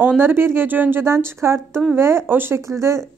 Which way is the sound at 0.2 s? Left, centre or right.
Right.